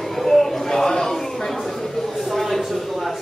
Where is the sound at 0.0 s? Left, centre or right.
Centre.